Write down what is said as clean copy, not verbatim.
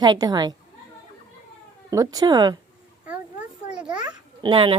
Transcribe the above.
খাইতে হয়, বুঝছো? না না।